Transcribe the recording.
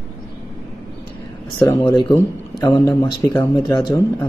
আসসালামু আলাইকুম, আমার নাম মাশফিক আহমেদ রাজন।